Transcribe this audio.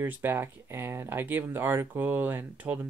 Years back, and I gave him the article and told him.